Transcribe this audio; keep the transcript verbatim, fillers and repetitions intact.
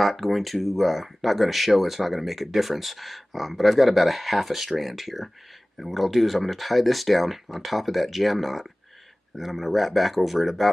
Not going to uh, not going to show, it's not going to make a difference, um, but I've got about a half a strand here. And what I'll do is I'm going to tie this down on top of that jam knot, and then I'm going to wrap back over it about.